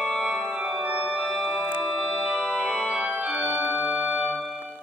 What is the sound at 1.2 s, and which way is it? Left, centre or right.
Organ, centre.